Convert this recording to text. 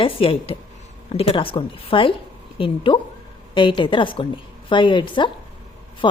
8 అంటే ఇక్కడ రాసుకోండి 5 ఇంటూ 8 అయితే రాసుకోండి. 5 8 are.